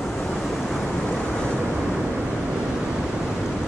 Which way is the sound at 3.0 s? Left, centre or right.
Centre.